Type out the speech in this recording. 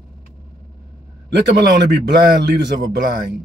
Let them alone and be blind leaders of a blind.